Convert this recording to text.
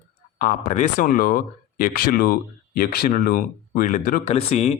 ఆ ప్రదేశంలో యక్షులు, యక్షిణులు వీళ్ళిద్దరూ కలిసి.